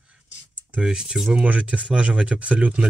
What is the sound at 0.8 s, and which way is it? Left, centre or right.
Speech, centre.